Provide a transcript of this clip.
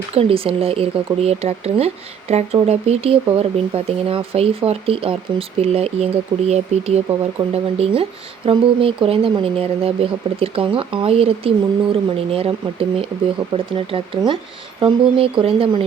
கண்டிஷனில் இருக்கக்கூடிய டிராக்டருங்க. டிராக்டரோட பிடிஓ பவர் அப்படின்னு பார்த்தீங்கன்னா 540 RPM ஸ்பீடில் இயங்கக்கூடிய பிடிஓ பவர் கொண்ட வண்டிங்க. ரொம்பவுமே குறைந்த மணி நேரம் தான் உபயோகப்படுத்தியிருக்காங்க. 1300 மணி நேரம் மட்டுமே உபயோகப்படுத்தின டிராக்டருங்க. ரொம்பவுமே குறைந்த மணி.